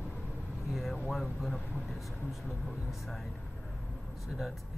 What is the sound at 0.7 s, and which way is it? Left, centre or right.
Speech, centre.